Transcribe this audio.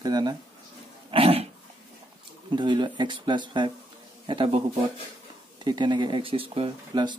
জানা, ধৰি লোৱা x plus 5 এটা বহুপদ, ঠিক তেনেকৈ x square plus.